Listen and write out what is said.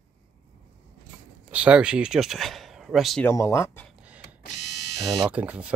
So she's just rested on my lap, and I can confirm.